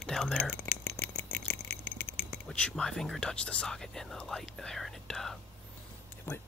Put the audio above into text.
Down there, which my finger touched the socket and the light there, and it went.